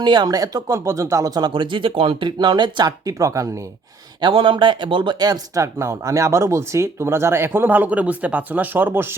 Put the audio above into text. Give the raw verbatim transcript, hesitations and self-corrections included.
নিয়ে আমরা এতক্ষণ পর্যন্ত আলোচনা করেছি যে কনক্রিট নাউনের চারটি প্রকার নিয়ে। এবং আমরা বলবো অ্যাবস্ট্রাক্ট নাউন। আমি আবারও বলছি, তোমরা যারা এখনও ভালো করে বুঝতে পারছো না, সর্বশেষ।